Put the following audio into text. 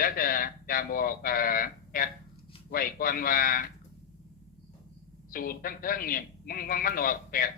ยวจะบอกแอดไว้ก่อนว่า สูตรทั้งเทิงเนี่ยมันออกแปด